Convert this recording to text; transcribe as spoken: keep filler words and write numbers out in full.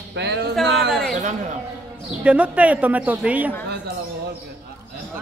Pero nada. Yo no te tomé tortilla.